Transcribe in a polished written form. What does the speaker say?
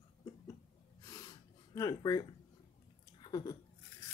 Not great.